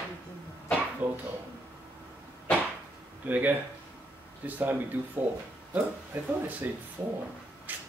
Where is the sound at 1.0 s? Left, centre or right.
Centre.